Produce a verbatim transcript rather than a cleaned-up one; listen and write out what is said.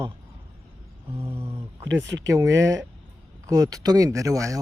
어, 그랬을 경우에 그 두통이 내려와요.